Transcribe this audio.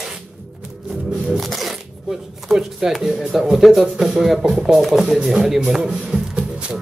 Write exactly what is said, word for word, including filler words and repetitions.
Скотч, скотч, кстати, это вот этот, который я покупал последний, галимый. Ну,